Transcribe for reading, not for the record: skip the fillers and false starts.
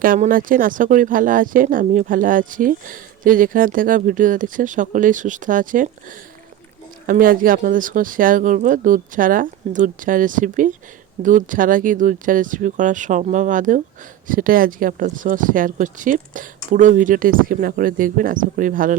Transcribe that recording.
কেমন আছেন? আশা করি ভালো আছেন, আমিও ভালো আছি। যে যেখান থেকে ভিডিও দেখছেন সকলেই সুস্থ আছেন। আমি আজকে আপনাদের সঙ্গে শেয়ার করব দুধ ছাড়া দুধ চা রেসিপি। দুধ ছাড়া কি দুধ চা রেসিপি করা সম্ভব আদৌ, সেটাই আজকে আপনাদের সঙ্গে শেয়ার করছি। পুরো ভিডিওটা স্কিপ না করে দেখবেন, আশা করি ভালো।